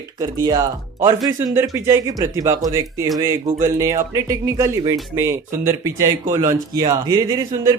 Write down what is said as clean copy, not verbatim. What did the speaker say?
कर दिया। और फिर सुंदर पिचाई की प्रतिभा को देखते हुए गूगल ने अपने टेक्निकल इवेंट्स में सुंदर पिचाई को लॉन्च किया। धीरे धीरे सुंदर